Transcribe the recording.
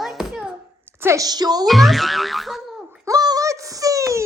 Це що у нас? Молодці!